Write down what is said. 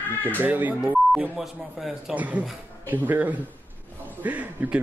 You can barely move. Your much my fast talking about. You can barely. You can.